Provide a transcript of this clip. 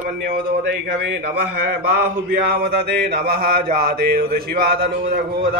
मन्योदोदैकवे नमः। बाहुभ्यामतते नमः। जाते शिवातनूदघोदा।